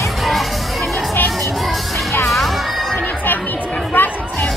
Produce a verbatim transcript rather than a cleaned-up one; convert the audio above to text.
Can you take me to Siam? Can you take me to Ratchathewi?